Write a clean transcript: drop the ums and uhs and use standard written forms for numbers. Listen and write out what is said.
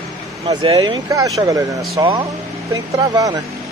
Mas é aí o encaixe, ó, galera. Só tem que travar, né?